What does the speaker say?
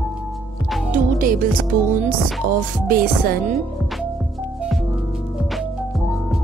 2 tablespoons of besan.